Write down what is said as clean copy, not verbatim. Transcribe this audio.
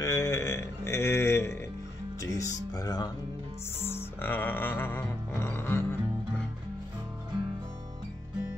Di speranza.